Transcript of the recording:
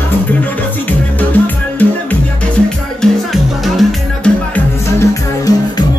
1, 2 y 3, vamos a darle la envidia que se calle. Saludo a todas las nenas que paralizan la calle. Como